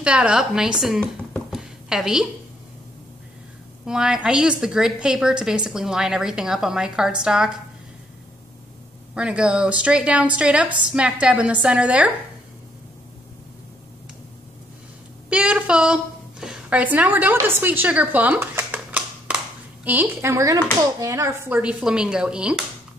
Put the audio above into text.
That up nice and heavy. I use the grid paper to basically line everything up on my cardstock. We're gonna go straight down, straight up, smack dab in the center there. Beautiful. All right, so now we're done with the Sweet Sugar Plum ink, and we're gonna pull in our Flirty Flamingo ink.